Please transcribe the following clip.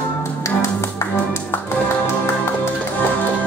(no speech)